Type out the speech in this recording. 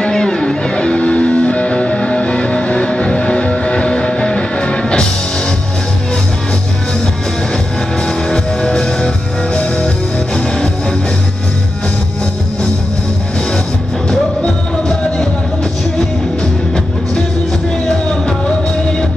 Broke mama by the apple tree, Christmas tree on Halloween.